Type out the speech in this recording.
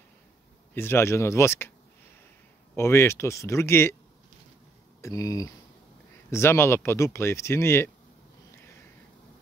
Izrađeno od voska. Ove što su druge, zamalo pa duplo jeftinije.